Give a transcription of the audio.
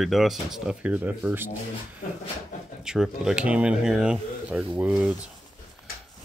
Dawson stuff here that first trip that I came in here. Tiger Woods.